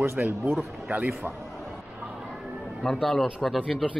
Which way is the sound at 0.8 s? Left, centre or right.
Right.